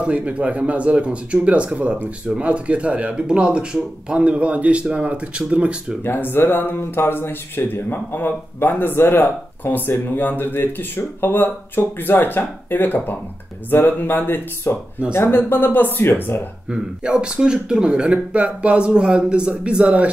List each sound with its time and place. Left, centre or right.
0.0 s speech: right
6.0 s speech: left
16.7 s speech: centre